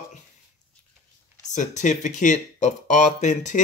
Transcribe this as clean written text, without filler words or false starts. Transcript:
Certificate of authenticity.